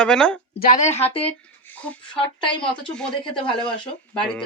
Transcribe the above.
যাবে না। যাদের হাতে খুব শর্ট টাইম অথচ বোঁদে খেতে ভালোবাসো, বাড়িতে।